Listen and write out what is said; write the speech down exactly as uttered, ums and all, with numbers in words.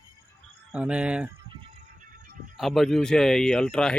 અને આ બાજુ છે એ અલ્ટ્રા.